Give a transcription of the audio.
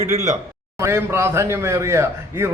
ഇല്ല. പ്രാധാന്യമേറിയ ഈ.